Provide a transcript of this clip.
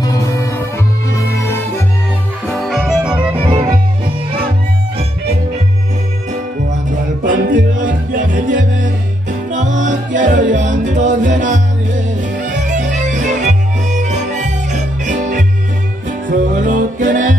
Cuando al panteón ya me lleven, no quiero llantos de nadie. Solo que me